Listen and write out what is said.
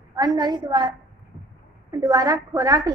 અન્નનળી દ્વારા ખોરાક.